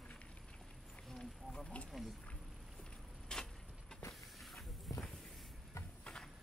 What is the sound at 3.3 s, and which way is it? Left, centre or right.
Vehicle, centre.